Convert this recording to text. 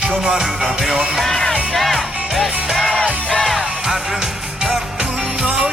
전화를 하면 아름다운.